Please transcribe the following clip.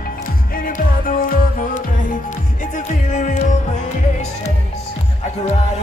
In a bed that will never break. It's a feeling we always chase. I could ride.